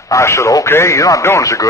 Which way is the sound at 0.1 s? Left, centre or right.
Left.